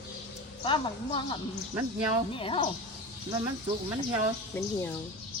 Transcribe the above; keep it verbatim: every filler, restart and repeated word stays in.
เพราะมันม่วงอ่ะ มันเหี่ยว นี่เฮา มันมันสุกมันเหี่ยว มันเหี่ยว